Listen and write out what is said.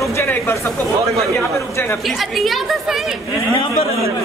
रुक जाना एक बार सबको, यहाँ पे रुक जाना प्लीज। दिया तो सही। यहाँ पर।